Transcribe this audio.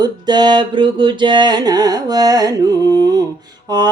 ಭೃಗುಜನವನು.